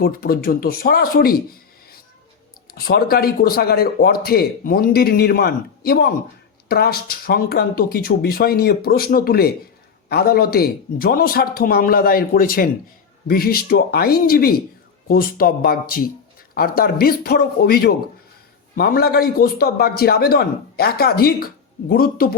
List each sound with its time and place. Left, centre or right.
0.0 s a man's voice: left
2.7 s a man's voice: left